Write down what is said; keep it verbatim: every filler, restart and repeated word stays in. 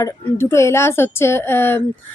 দুটো এলাচ হচ্ছে।